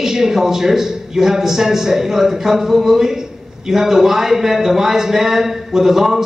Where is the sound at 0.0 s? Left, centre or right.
Centre.